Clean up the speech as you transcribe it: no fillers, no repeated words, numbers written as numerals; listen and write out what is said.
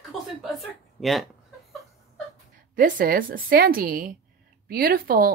Golden buzzer. Yeah. This is Sandy. Beautiful.